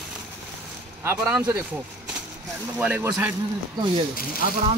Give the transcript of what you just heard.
आप आराम से देखो, वाले एक बार साइड में तो ये देखो आप आराम।